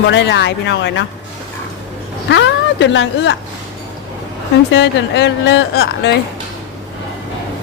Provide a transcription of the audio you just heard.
บ่ได้หลายพี่น้องเอ้ยเนาะ ฮ่า จนหลังเอื้อ น้องเชอจนเอื้อเลอะเอื้อเลย